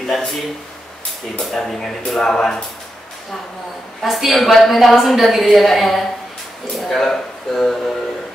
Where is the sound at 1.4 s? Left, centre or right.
Centre.